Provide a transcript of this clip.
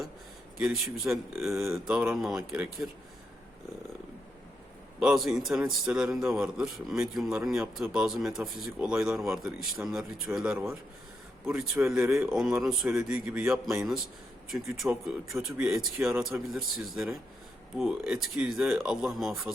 Gelişi güzel davranmamak gerekir. Bazı internet sitelerinde vardır. Medyumların yaptığı bazı metafizik olaylar vardır, işlemler, ritüeller var. Bu ritüelleri onların söylediği gibi yapmayınız. Çünkü çok kötü bir etki yaratabilir sizlere. Bu etkiyi de Allah muhafaza.